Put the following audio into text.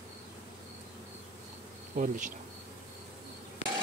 Odlično.